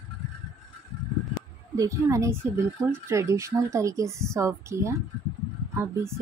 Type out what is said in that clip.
देखिए, मैंने इसे बिल्कुल ट्रेडिशनल तरीके से सर्व किया। आप भी इसे।